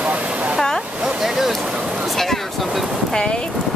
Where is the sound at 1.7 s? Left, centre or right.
Centre.